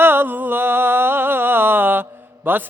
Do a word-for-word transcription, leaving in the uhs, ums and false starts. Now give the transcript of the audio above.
Allah. Bas.